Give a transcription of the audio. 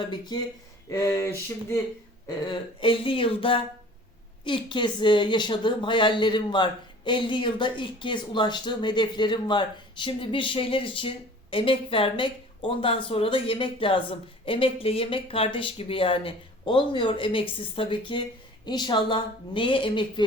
Tabii ki şimdi 50 yılda ilk kez yaşadığım hayallerim var. 50 yılda ilk kez ulaştığım hedeflerim var. Şimdi bir şeyler için emek vermek, ondan sonra da yemek lazım. Emekle yemek kardeş gibi yani. Olmuyor emeksiz tabii ki. İnşallah neye emek